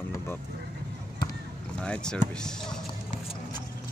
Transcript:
Lubak. Night service.